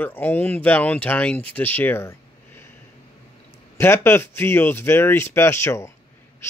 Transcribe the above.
Own Valentines to share. Peppa feels very special.